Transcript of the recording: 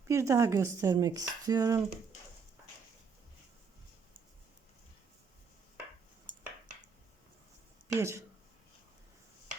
Bir daha göstermek istiyorum. 1.